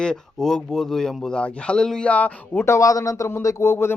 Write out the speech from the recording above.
ಹೋಗ್ಬೋದು ಎಂಬುದಾಗಿ. ಹಲ್ಲೆಲೂಯ. ಊಟವಾದ ನಂತರ ಮುಂದಕ್ಕೆ ಹೋಗ್ಬೋದು.